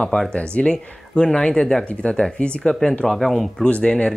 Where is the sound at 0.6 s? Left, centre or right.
Left.